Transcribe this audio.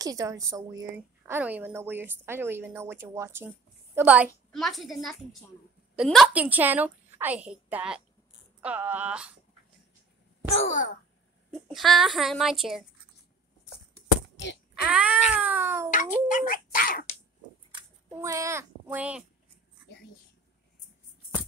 Kids are so weird. I don't even know what you're watching. Goodbye. I'm watching the Nothing Channel. The Nothing Channel? I hate that. Ugh. Ha ha, my chair. Ow! Right there. Wah, wah.